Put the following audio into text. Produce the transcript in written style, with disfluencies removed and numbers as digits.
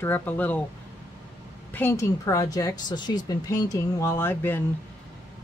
Her up a little painting project, so she's been painting while I've been